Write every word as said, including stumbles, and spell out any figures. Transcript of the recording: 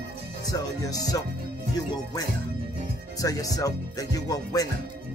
Tell yourself you a winner. Tell yourself that you a winner.